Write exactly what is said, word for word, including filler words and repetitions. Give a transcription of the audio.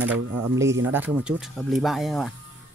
Đầu âm ly thì nó đắt hơn một chút, âm ly bãi các bạn.